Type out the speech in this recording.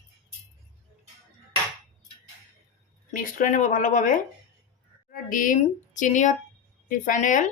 Mix করে নেব ভালোভাবে। ডিম, চিনি আর রিফাইন অয়েল।